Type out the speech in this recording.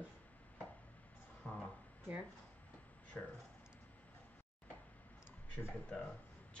Huh. Here? Sure. Should've hit the.